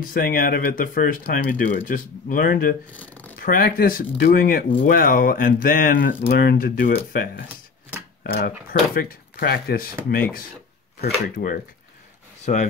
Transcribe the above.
Thing out of it the first time you do it. Just learn to practice doing it well and then learn to do it fast. Perfect practice makes perfect work. So I've